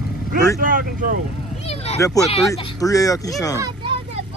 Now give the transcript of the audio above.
Good throttle control. They put 3L Keyshawn.